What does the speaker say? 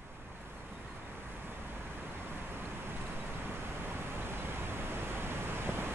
(no speech)